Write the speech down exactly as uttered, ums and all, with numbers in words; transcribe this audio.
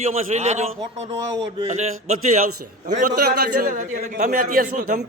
વિડીયોમાં જોઈ લેજો. ફોટો નો આવવો જોઈએ. અને બધે આવશે. હું પત્રકાર છું. તમે અત્યારે શું ધમકી?